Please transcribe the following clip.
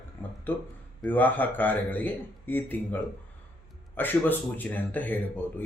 ಮತ್ತು ವಿವಾಹ ಕಾರ್ಯಗಳಿಗೆ ಈ ತಿಂಗಳು ಅಶುಭ ಸೂಚನೆ ಅಂತ ಹೇಳ್ಬೋದು.